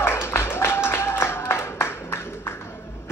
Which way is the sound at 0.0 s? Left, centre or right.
Left.